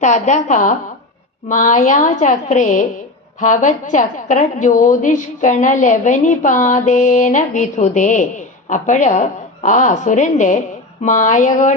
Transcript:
തതഃ മായാചക്രേ ഭവചക്ര ജ്യോതിഷ്കണലവനിപാതേന വിധുതേ. അപ്പോഴ് ആ അസുരന്റെ മായ.